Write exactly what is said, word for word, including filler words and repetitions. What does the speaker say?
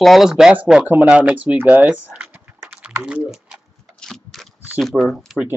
Flawless Basketball coming out next week, guys. Yeah. Super freaking.